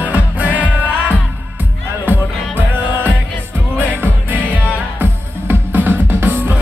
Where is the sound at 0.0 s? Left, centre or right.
Right.